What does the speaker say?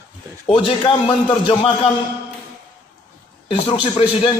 OJK menerjemahkan instruksi Presiden.